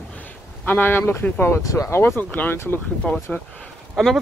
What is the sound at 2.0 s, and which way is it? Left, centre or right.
Speech, left.